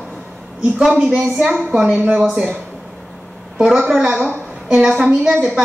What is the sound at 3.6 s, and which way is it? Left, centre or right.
Speech, centre.